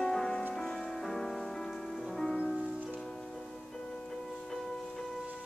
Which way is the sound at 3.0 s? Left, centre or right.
Centre.